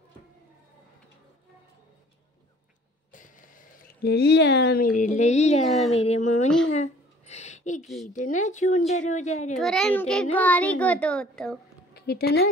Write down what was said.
लल्ला मेरे लल्ला मेरे मोना, ये कितना सुंदर हो जा रहे हो। थोड़ा इनके गाड़ी को दो तो। कितना।